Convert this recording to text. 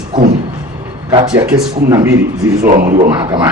10 kati ya kesi 12 zilizoamuliwa mahakamani.